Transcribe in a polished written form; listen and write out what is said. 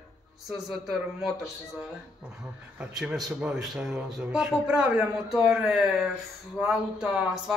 SZTR motor se zove. Aha. A čime se bavi, šta je on završio? Pa popravlja motore, auta,